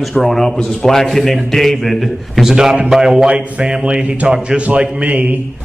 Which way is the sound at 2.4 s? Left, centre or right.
Centre.